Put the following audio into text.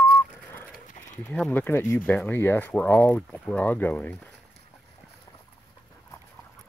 Yeah, I'm looking at you, Bentley. Yes, we're all going.